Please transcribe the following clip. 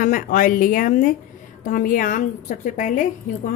हमें ऑयल लिया हमने, तो हम ये आम सबसे पहले इनको।